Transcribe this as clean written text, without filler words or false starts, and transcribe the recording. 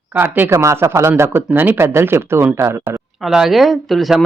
కార్తీక మాస ఫలం దక్కుతుందని పెద్దలు చెప్తూ ఉంటారు. అలాగే తులసమ్మ.